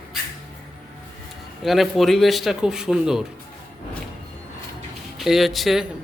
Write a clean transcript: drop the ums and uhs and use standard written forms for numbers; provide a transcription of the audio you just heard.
এখানে পরিবেশটা খুব সুন্দর। এই হচ্ছে।